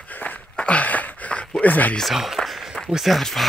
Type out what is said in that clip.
Wo ist er, die Sau? Wo ist der Radfahrer?